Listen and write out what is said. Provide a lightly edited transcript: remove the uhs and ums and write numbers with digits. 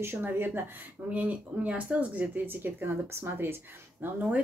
Еще, наверное, у меня осталась где-то этикетка, надо посмотреть. Но